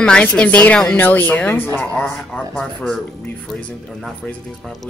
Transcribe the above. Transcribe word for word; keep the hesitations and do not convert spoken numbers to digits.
Minds and they don't know you. Some things on our our part for rephrasing or not phrasing things properly.